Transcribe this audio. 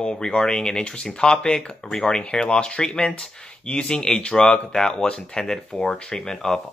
Regarding an interesting topic regarding hair loss treatment using a drug that was intended for treatment of